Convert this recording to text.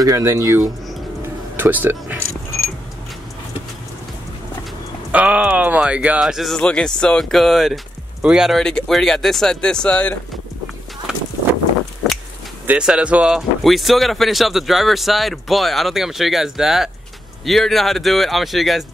Here, and then you twist it. Oh my gosh, this is looking so good. We already got this side, this side, this side as well. We still got to finish up the driver's side, but I don't think I'm going to show you guys that. You already know how to do it. I'm going to show you guys